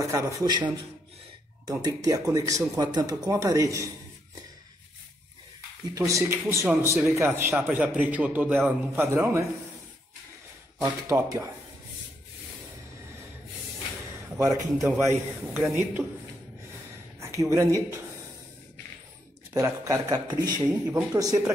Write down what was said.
Acaba afrouxando. Então tem que ter a conexão com a tampa com a parede. E torcer que funciona. Você vê que a chapa já preteou toda ela no padrão, né? Ó que top, ó. Agora aqui então vai o granito. Aqui o granito. Esperar que o cara capriche aí. E vamos torcer para